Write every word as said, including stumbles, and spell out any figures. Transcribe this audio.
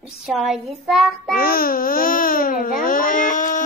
شادی ساختم که می‌تونه بخونه.